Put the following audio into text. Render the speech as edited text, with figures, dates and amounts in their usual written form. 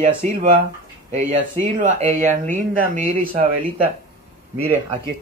Ella silba, ella silba, ella es linda, mire Isabelita. Mire, aquí está.